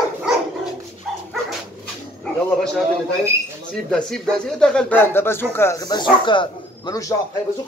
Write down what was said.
يلا يا باشا هات النتايه. سيب ده سيب ده، ده غلبان، ده بازوكا، بازوكا ملوش دعوه بحاجة، بازوكا.